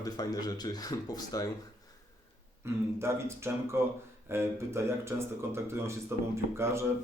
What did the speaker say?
Fajne rzeczy powstają. Dawid Czemko pyta, jak często kontaktują się z Tobą piłkarze?